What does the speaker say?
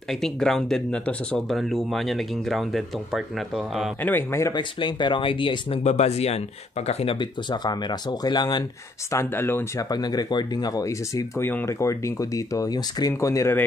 I think grounded na to sa sobrang luma niya, naging grounded tong part na to. Anyway, mahirap explain pero ang idea is nagbabuzz yan pagka kinabit ko sa camera. So kailangan stand alone siya. Pag nag-recording ako, isa-save ko yung recording ko dito. Yung screen ko nire